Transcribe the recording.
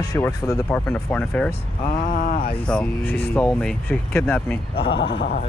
She works for the Department of Foreign Affairs. Ah, I see. So she stole me. She kidnapped me. Ah,